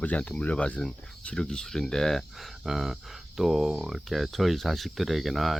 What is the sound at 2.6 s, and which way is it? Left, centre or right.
Speech, centre.